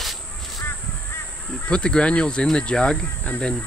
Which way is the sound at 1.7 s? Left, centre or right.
Centre.